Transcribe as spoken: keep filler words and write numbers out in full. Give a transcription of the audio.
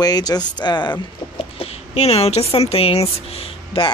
Just, uh, you know, just some things that